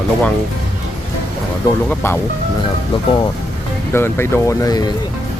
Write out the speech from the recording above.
ระวัง โดนล้วงกระเป๋านะครับ แล้วก็ เดินไปโดนใน